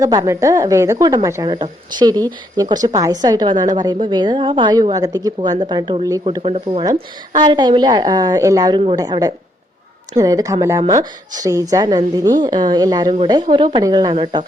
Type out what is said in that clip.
പറഞ്ഞിട്ട് വേദ കൂട്ടം മാറ്റാണ് കേട്ടോ. ശരി, ഞാൻ കുറച്ച് പായസമായിട്ട് വന്നാണ് പറയുമ്പോൾ വേദ ആ വായു അകത്തേക്ക് പോകാന്ന് പറഞ്ഞിട്ട് ഉള്ളി കൂട്ടിക്കൊണ്ട് പോവാണ്. ആ ഒരു ടൈമിൽ എല്ലാവരും കൂടെ അവിടെ, അതായത് കമലാമ്മ, ശ്രീജ, നന്ദിനി എല്ലാവരും കൂടെ ഓരോ പണികളിലാണ് കേട്ടോ.